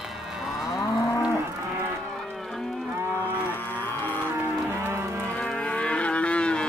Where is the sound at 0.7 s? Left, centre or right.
Left.